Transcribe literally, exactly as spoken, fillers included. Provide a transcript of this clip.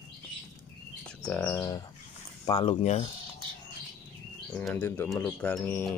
Juga palunya ini nanti untuk melubangi.